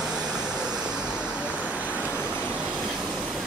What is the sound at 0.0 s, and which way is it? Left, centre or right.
Vehicle, centre.